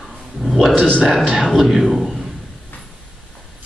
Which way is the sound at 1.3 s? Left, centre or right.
Centre.